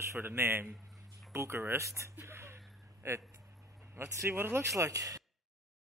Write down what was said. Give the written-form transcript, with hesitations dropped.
For the name Bucharest. Let's see what it looks like.